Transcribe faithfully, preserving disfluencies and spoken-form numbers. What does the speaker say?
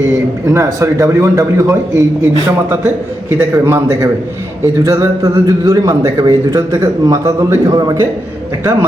না sorry W one W হয়, এই এই দুটা মাথাতে কি দেখাবে? মান দেখাবে। এই দুটা মাথাতে যদি ধরি, মান দেখাবে। এই দুটা মাথা ধরলে কি হবে? আমাকে একটা।